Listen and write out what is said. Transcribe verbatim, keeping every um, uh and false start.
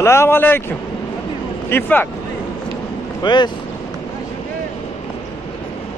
السلام عليكم، كيفك؟ كويس.